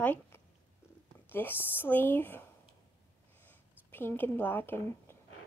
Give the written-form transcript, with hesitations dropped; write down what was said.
Like this sleeve. It's pink and black and